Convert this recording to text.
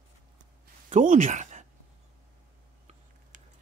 Go on, Jonathan.